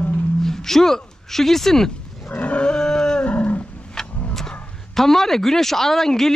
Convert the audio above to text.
Şu girsin. Tam var ya, güneş aradan geliyor.